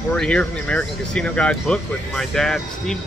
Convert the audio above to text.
We're here from the American Casino Guide book with my dad, Steve.